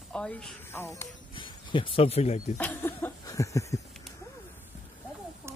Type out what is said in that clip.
Euch auch. Yeah, something like this.